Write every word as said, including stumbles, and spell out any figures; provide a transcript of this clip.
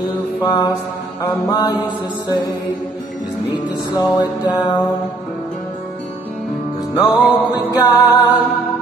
Too fast, I might used to say, you just need to slow it down. There's no quick out.